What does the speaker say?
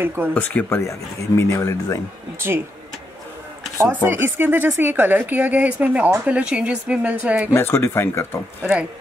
उसके ऊपर ही आगे देखिए मीने वाले डिजाइन। जी। और सर इसके अंदर जैसे ये कलर किया गया है, इसमें हमें और कलर चेंजेस भी मिल जाएगा। मैं इसको डिफाइन करता हूँ। राइट।